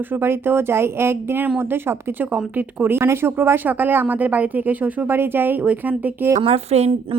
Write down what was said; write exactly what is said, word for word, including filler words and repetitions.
শ্বশুরবাড়িতেও যাই, একদিনের মধ্যে সবকিছু কমপ্লিট করি। মানে শুক্রবার সকালে আমাদের বাড়ি থেকে শ্বশুরবাড়ি যাই, ওইখান থেকে আমার ফ্রেন্ড।